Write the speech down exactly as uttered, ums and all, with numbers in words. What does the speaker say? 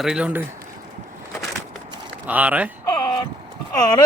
Kilo ഉണ്ട്? ആറ്. ആറ്.